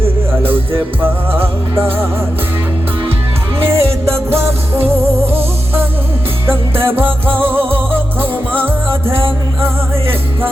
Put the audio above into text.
อแล้วเจ็บปางตาย มีแต่ความอุกอังตั้งแต่พาเขาเข้ามาแทนอาย